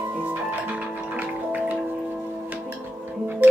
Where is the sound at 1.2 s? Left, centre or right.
Right.